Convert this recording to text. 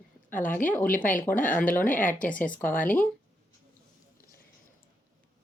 అలాగే ఉల్లిపాయలు కూడా అందులోనే యాడ్ చేసేసుకోవాలి.